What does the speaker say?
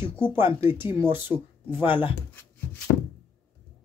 Tu coupes en petits morceaux. Voilà.